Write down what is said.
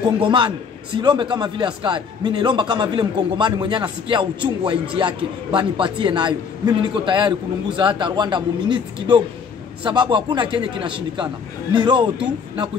Mkongomani silombe kama vile askari, mimi nilomba kama vile mkongomani mwenye anasikia uchungu wa nchi yake, banipatie nayo. Mimi niko tayari kulunguza hata Rwanda muminiti kidogo, sababu hakuna kenye kinashindikana, ni roho tu na.